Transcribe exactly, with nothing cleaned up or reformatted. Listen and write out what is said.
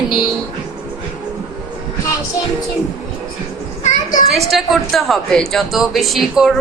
হ্যাঁ, same same হয়েছে। চেষ্টা করতে হবে, যত বেশি।